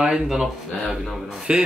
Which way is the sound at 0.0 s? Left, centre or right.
Centre.